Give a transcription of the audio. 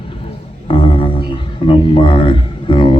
ನಮ್ಮ.